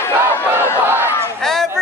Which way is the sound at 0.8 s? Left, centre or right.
Right.